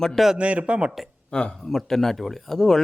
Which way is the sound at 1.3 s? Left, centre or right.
Left.